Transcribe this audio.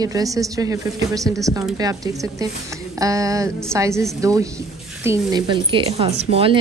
ये ड्रेसेस जो है 50% डिस्काउंट पे आप देख सकते हैं। साइजेस 2 3 नहीं बल्कि हाँ स्मॉल है।